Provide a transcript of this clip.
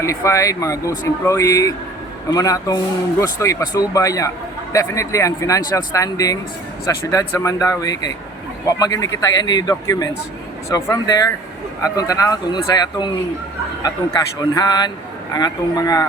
Qualified, mga ghost employee, amo na atong gusto ipasubay niya. Definitely ang financial standings sa syudad sa Mandaue kay wa man gyud kita any documents. So from there, atong tanawon kung unsay atong cash on hand, ang atong mga